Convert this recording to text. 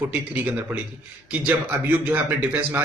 43 के अंदर पढ़ी थी कि जब अभियुक्त जो है अपने डिफेंस में आ।